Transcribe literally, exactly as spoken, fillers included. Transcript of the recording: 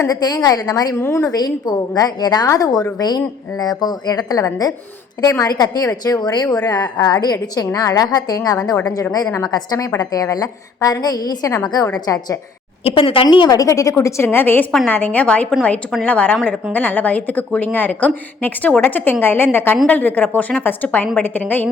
அந்த தேங்காயில் இந்த மாதிரி மூணு வெயின் போகுங்க. ஏதாவது ஒரு வெயின் போ இடத்துல வந்து இதே மாதிரி கத்தியை வச்சு ஒரே ஒரு அடி அடிச்சிங்கன்னா அழகாக தேங்காய் வந்து உடஞ்சிருங்க. இது நம்ம கஷ்டமே பட தேவையில்லை. பாருங்கள், ஈஸியாக நமக்கு உடைச்சாச்சு. இப்போ இந்த தண்ணியை வடிகட்டிட்டு குடிச்சிருங்க, வேஸ்ட் பண்ணாதீங்க. வாய்ப்புண் வயிற்று புண்ணுலாம் வராமல் இருக்குங்க. நல்லா வயிற்றுக்கு கூலிங்காக இருக்கும். நெக்ஸ்ட்டு உடைச்ச தேங்காயில் இந்த கண்கள் இருக்கிற போர்ஷனை ஃபஸ்ட்டு பயன்படுத்திடுங்க.